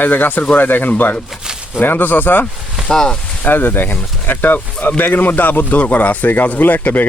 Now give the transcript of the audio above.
এই যে গাছের গোড়ায় দেখেন, দেখেন তো চাচা। হ্যাঁ। এই যে দেখেন, একটা ব্যাগের মধ্যে আবদ্ধ করা আছে এই গাছগুলো, একটা ব্যাগের।